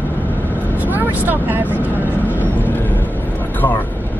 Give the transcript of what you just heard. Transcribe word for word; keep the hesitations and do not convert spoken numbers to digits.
It's where we stop every time. Yeah, a car.